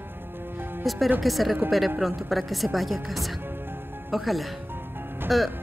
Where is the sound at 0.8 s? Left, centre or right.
Centre.